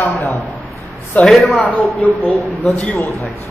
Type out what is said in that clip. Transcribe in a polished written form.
ગામડામાં. શહેરમાં આનો ઉપયોગ બહુ નજીવો થાય છે.